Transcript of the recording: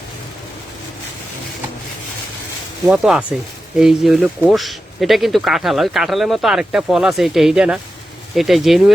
মতো আছে। এই যে হইলো কোষ, এটা কিন্তু কাঁঠাল, ওই কাঁঠালের মতো আরেকটা ফল আছে, এটা এইটা না, এটা জেনুইন।